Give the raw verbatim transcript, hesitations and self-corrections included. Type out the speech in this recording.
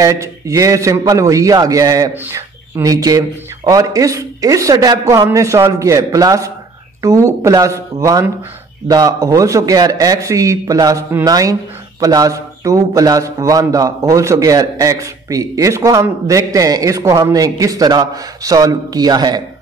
H, ये simple वही आ गया है नीचे। और इस इस स्टेप को हमने सॉल्व किया है plus two plus one the whole square x E plus nine plus two plus one the whole square x P। इसको हम देखते हैं इसको हमने किस तरह सॉल्व किया है।